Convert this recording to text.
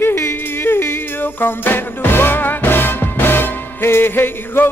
Compared to what? Hey, hey, go.